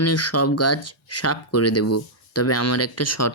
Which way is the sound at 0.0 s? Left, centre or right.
Left.